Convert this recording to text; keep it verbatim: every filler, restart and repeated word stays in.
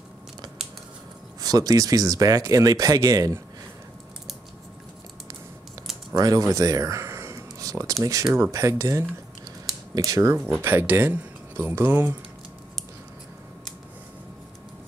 Flip these pieces back, and they peg in right over there. So let's make sure we're pegged in. Make sure we're pegged in. Boom, boom.